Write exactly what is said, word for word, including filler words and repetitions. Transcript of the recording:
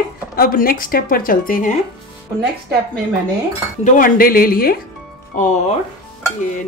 अब next step पर चलते हैं। तो नेक्स्ट स्टेप में मैंने दो अंडे ले लिए और ये।